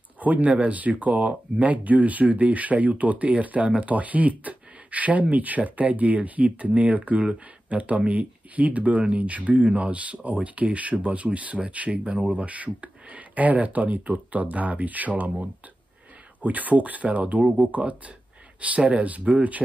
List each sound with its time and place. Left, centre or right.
0.2 s speech: right
11.9 s speech: right
16.3 s speech: right